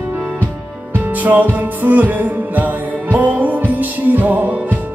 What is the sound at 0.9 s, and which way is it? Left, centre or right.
Music, right.